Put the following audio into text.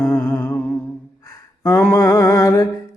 আমার।